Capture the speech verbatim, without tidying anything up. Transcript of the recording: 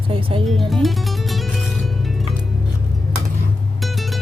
Sayur-sayurnya ni.